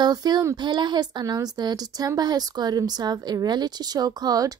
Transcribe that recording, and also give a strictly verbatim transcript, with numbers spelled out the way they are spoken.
So Phil Mphela has announced that Themba has scored himself a reality show called.